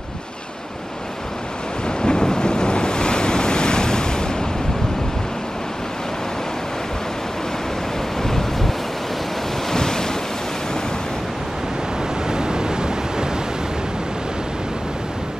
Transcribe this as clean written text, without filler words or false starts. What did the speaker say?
(no speech)